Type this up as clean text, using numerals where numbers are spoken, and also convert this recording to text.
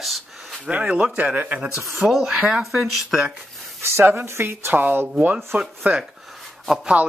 Then I looked at it, and it's a full half-inch thick, 7 feet tall, 1 foot thick of poly.